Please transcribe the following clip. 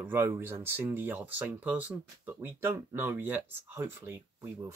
Rose and Cindy are the same person, but we don't know yet. Hopefully we will